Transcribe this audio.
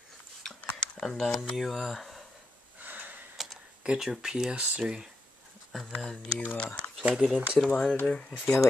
And then you get your PS3, and then you plug it into the monitor. If you have an